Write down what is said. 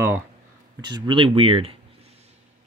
Which is really weird.